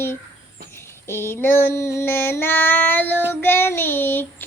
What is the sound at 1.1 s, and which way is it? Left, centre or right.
Child singing, left.